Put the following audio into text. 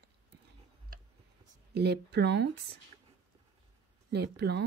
Les plantes.